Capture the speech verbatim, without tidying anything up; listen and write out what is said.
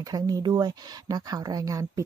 ครั้งนี้ด้วย นักข่าวรายงานปิด